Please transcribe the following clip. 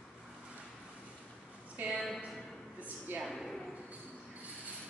Stand, this, yeah.